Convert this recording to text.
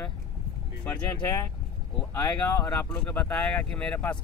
Present है, वो आएगा और आप लोग को बताएगा कि मेरे पास।